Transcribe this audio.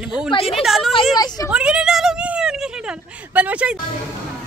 वो उनकी नहीं डालूंगी, उनकी नहीं डालूंगी, उनकी नहीं डालूंगी। पलवशा।